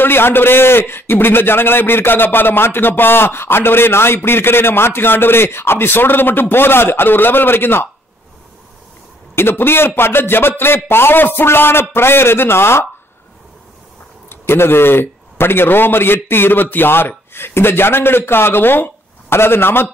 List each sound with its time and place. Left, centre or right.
0.0 s a man's voice: left
9.3 s a man's voice: left
14.3 s a man's voice: left